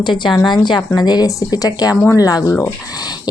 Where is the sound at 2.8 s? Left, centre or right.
Left.